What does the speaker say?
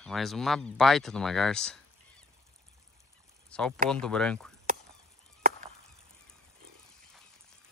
Mais uma baita de uma garça. Só o ponto branco.